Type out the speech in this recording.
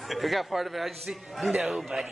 We got part of it. I just see nobody.